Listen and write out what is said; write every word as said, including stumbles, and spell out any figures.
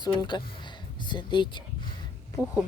Сунька сидить. Пуху.